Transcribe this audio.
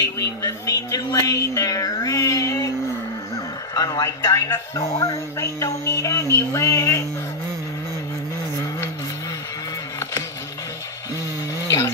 They leave the seed to lay their eggs. Unlike dinosaurs, they don't need any legs.